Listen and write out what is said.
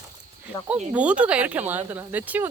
꼭 모두가 이렇게 말하더라. 내 친구.